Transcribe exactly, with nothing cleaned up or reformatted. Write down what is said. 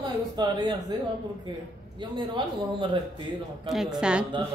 Me gustaría así, ¿va? Porque yo miro algo, mejor me retiro. Exacto.